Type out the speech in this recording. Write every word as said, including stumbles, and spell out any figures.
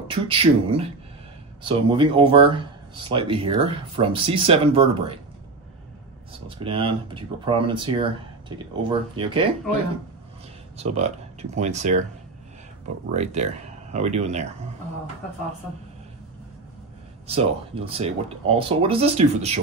To Chun. So moving over slightly here from C seven vertebrae. So let's go down, vertebral prominence here, take it over. You okay? Oh, yeah. So about two points there, about right there. How are we doing there? Oh, that's awesome. So you'll say, what also, what does this do for the shoulder?